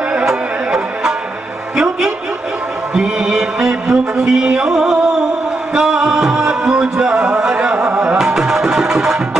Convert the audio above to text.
क्योंकि दीन दुखियों का गुजारा।